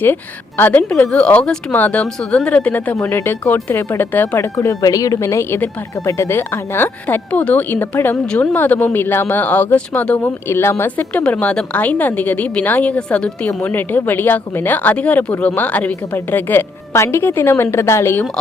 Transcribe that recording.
அதன் பிறகு ஆகஸ்ட் மாதம் சுதந்திர தினத்தை முன்னிட்டு கோட் திரைப்படத்தை படக்குழு வெளியிடும் என எதிர்பார்க்கப்பட்டது. ஆனா தற்போது இந்த படம் ஜூன் மாதமும் இல்லாம ஆகஸ்ட் மாதமும் இல்லாம செப்டம்பர் மாதம் 5ஆம் தேதி விநாயகர் சதுர்த்தியை முன்னிட்டு வெளியாகும் என அதிகாரப்பூர்வமா அறிவிக்கப்பட்டிருக்கு. பண்டிகை தினம் என்றதாலேயும்